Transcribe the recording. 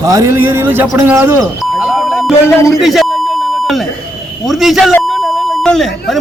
సారీలు గీరీలు చెప్పడం కాదు. ఉరితీశారు లంజోళ్ళని, ఉరితీశారు లంజోళ్ళని.